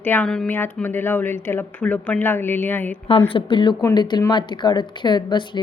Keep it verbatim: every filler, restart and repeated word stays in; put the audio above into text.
ते आणून मी आतमध्ये लावलेले, त्याला फुलं पण लागलेली आहेत. आमचं पिल्लू कुंडीतील माती काढत खेळत बसले.